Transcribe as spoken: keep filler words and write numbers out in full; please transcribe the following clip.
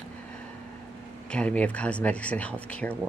Academy of Cosmetics and Healthcare.